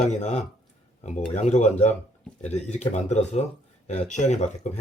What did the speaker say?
뭐 양조간장 이렇게 만들어서 취향에 맞게끔.